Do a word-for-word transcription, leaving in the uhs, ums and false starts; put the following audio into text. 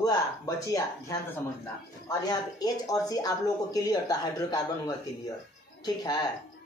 हुआ बचिया, ध्यान से समझना। और यहाँ पे एच और सी आप लोगों को क्लियर था, हाइड्रोकार्बन हुआ क्लियर, ठीक है।